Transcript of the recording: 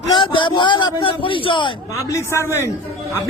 আপনার ব্যবহার আপনার পরিচয়। Public servant.